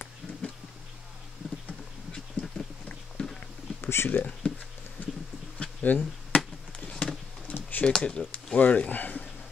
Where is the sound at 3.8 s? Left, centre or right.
Left.